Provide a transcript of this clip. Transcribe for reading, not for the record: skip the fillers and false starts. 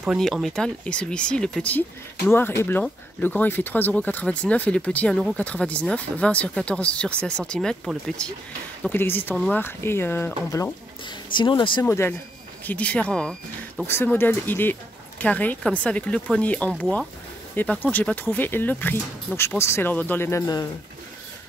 Poignée en métal et celui-ci, le petit, noir et blanc. Le grand, il fait 3,99 € et le petit 1,99 €. 20 sur 14 sur 16 cm pour le petit. Donc il existe en noir et en blanc. Sinon, on a ce modèle qui est différent, hein. Donc ce modèle, il est carré, comme ça, avec le poignet en bois. Mais par contre, j'ai pas trouvé le prix. Donc je pense que c'est dans les mêmes.